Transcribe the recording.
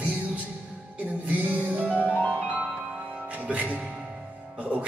Wiel zich in een wiel. Geen begin, maar ook.